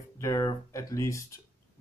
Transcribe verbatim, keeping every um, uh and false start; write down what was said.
There at least.